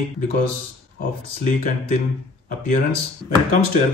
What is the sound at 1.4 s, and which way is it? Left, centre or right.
Speech, left.